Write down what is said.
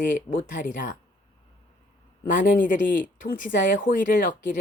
못하리라. 많은 이들이 통치자의 호의를 얻기를